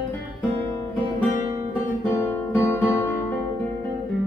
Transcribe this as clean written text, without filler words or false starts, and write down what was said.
(no speech)